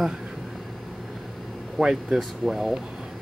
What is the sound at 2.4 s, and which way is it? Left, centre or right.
Speech, centre.